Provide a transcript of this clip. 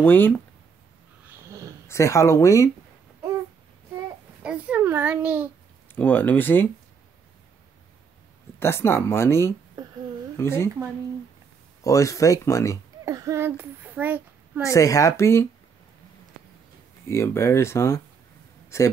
Halloween? Say Halloween? It's money. What? Let me see. That's not money. Let me see. Fake money. Oh, it's fake money. Fake money. Say happy. You embarrassed, huh? Say.